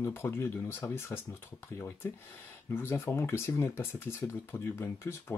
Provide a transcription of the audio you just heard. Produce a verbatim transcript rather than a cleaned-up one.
Nos produits et de nos services reste notre priorité. Nous vous informons que si vous n'êtes pas satisfait de votre produit OnePlus, pour